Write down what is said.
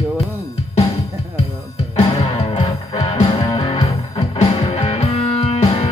Go along.